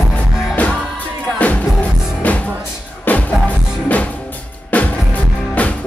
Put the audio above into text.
I think I know too much about you.